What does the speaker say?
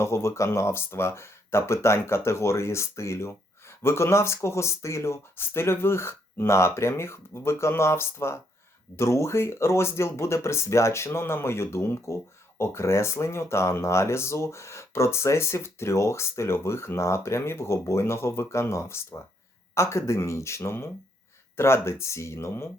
Виконавства та питань категорії стилю, виконавського стилю, стильових напрямів виконавства. Другий розділ буде присвячено, на мою думку, окресленню та аналізу процесів трьох стильових напрямів гобойного виконавства: академічному, традиційному.